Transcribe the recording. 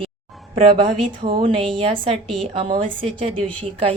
प्रभावित होऊ नये यासाठी अमावस्येच्या दिवशी काही.